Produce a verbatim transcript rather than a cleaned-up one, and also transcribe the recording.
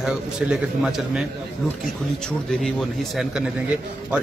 है उसे लेकर हिमाचल में लूट की खुली छूट दे रही है, वो नहीं सहन करने देंगे। और।